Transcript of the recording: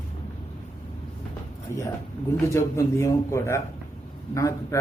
అయ్యా గుండె జబ్బు ఉంది ఏమో కూడా నాకు.